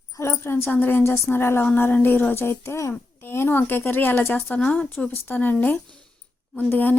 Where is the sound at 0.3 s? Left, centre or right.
Left.